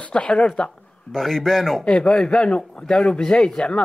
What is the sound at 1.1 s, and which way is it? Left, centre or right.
Speech, centre.